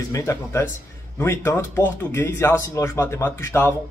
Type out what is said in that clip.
Infelizmente acontece. No entanto, português e raciocínio lógico matemático estavam